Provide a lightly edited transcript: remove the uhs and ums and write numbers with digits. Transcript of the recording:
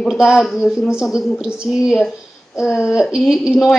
Liberdade, afirmação da democracia, e não é.